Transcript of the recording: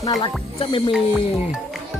น่ารักจะไม่มี